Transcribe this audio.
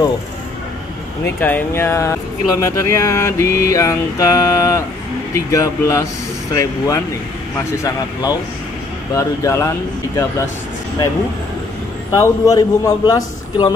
Ini kayaknya kilometernya di angka 13 ribuan nih, masih sangat low. Baru jalan 13.000. Tahun 2015,